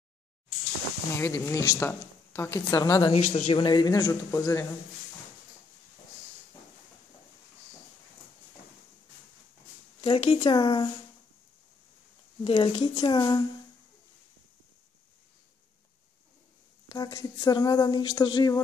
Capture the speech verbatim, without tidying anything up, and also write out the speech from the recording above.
Ne vidim ništa. Tako je crna da ništa živo ne vidim. Idem žutu pozadinu. Delkića. Delkića. Tak si crna da ništa živo.